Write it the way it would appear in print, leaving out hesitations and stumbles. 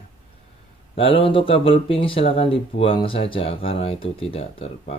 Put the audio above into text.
Lalu untuk kabel pink silakan dibuang saja karena itu tidak terpakai.